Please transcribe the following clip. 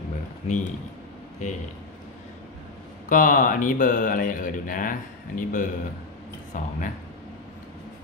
เบอร์นี่เท่ ก็อันนี้เบอร์อะไรเออดูนะ อันนี้เบอร์2นะ